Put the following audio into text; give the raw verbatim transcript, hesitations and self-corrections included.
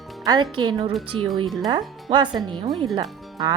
ಅದಕ್ಕೇನು ರುಚಿಯೂ ಇಲ್ಲ, ವಾಸನೆಯೂ ಇಲ್ಲ.